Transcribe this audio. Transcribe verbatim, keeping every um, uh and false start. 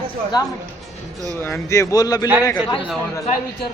जा म्हटलं. आणि ते बोलला बिलला नाही का? काय काय विचार?